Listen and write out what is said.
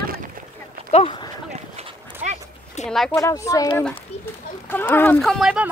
Go. And like what I was saying, Come way by.